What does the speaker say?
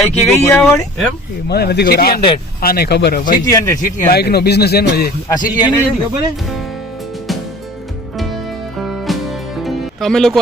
Bike ગઈ આ વાળી? એમ? એ મને નથી ખબર. City 100. આને ખબર હોય ભાઈ. City 100, city. Bike નો બિઝનેસ એનો છે. આ સિટી 100 ખબર હે? તો અમે લોકો.